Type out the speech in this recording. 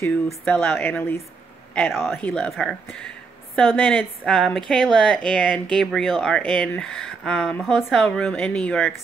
To sell out Annalise at all. He loved her. So then it's Michaela and Gabriel are in a hotel room in New York.